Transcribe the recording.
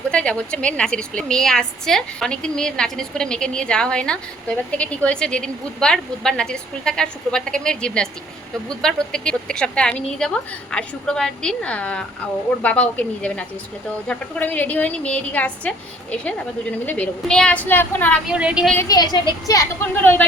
কোথায় যাবো হচ্ছে মেয়ের নাচের স্কুলে। মেয়ে আসছে, অনেকদিন মেয়ের নাচের স্কুলে মেয়েকে নিয়ে যাওয়া হয় না। তো এবার থেকে ঠিক হয়েছে যেদিন বুধবার বুধবার নাচের স্কুল থাকে আর শুক্রবার থাকে মেয়ের জিমন্যাস্টিক। তো বুধবার প্রত্যেক সপ্তাহে আমি নিয়ে যাব, আর শুক্রবার দিন ওর বাবা ওকে নিয়ে যাবে নাচের স্কুলে। তো ঝটপট করে আমি রেডি হয়নি, মেয়ে এদিকে আসছে, এসে তারপর দুজনে মিলে বেরোবো। মেয়ে আসলো এখন আর আমিও রেডি হয়ে গেছি। এসে দেখছি এতক্ষণ ধরে ওই।